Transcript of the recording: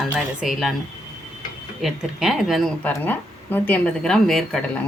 தான் இதை செய்யலான்னு எடுத்திருக்கேன். இது வந்து பாருங்கள், 150 கிராம் வேர்க்கடலைங்க.